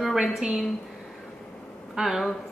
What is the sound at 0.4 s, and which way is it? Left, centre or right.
Speech, centre.